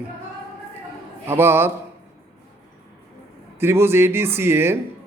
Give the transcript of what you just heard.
আবার ত্রিভুজ এডিসি এ।